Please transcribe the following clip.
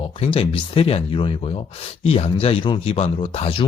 굉장히 미스테리한 이론이고요. 이 양자 이론을 기반으로 다중